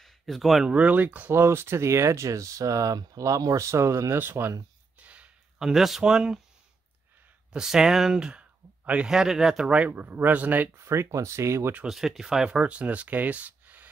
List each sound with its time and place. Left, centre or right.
0.0 s a sound: centre
0.7 s speech: centre
4.9 s a sound: centre
5.6 s speech: centre
7.5 s speech: centre
9.7 s speech: centre
10.8 s speech: right
11.9 s speech: centre; by 13.8 s right